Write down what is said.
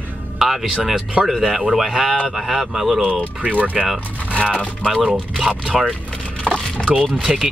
Obviously, and as part of that, what do I have? I have my little pre-workout. I have my little Pop-Tart golden ticket.